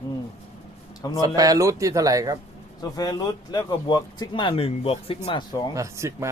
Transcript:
คำนวณแล้ว Square root ที่เท่าไหร่ครับ Square root แล้วก็บวก sigma 1บวก sigma 2 Sigma.